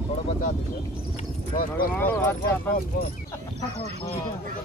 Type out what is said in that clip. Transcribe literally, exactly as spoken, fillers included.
थोड़ा बचा दीजिए। बस बस बस बस बस बस।